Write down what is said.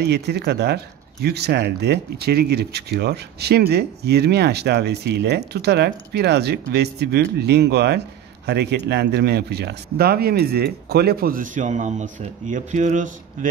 Yeteri kadar yükseldi. İçeri girip çıkıyor. Şimdi 20 yaş davesiyle tutarak birazcık vestibül lingual hareketlendirme yapacağız. Davyemizi kole pozisyonlanması yapıyoruz ve